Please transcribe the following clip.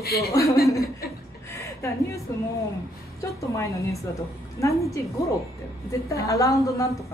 そう。だから、ニュースも、ちょっと前のニュースだと、何日頃って絶対 around なんとか。